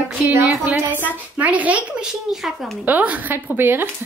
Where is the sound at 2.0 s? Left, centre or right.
Centre.